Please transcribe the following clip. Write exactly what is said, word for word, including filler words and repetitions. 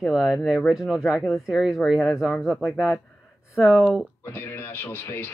In the original Dracula series where he had his arms up like that. So The International Space.